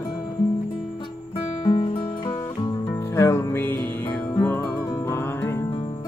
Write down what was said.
Tell me you are mine.